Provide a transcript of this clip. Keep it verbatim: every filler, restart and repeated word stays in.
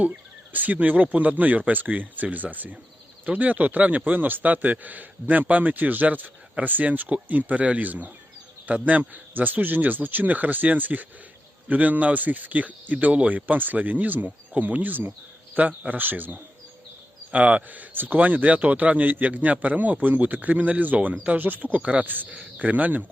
Східну Європу на дно європейської цивілізації. Тож дев'ятого травня повинно стати днем пам'яті жертв росіянського імперіалізму та днем засудження злочинних росіянських людиноненависницьких ідеологій панслав'янізму, комунізму та рашизму. А святкування дев'ятого травня як Дня перемоги повинно бути криміналізованим та жорстоко каратись кримінальним.